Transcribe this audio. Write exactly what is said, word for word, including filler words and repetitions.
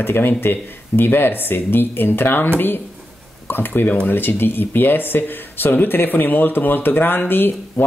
Praticamente diverse di entrambi. Anche qui abbiamo un L C D I P S. Sono due telefoni molto molto grandi.